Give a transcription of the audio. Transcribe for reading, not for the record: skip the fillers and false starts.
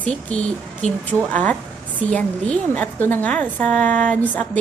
Si Kim Chiu at Xian Lim. At ito na nga sa news update.